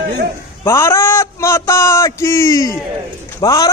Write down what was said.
भारत माता की। भारत।